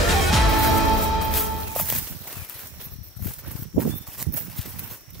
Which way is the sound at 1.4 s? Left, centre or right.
Centre.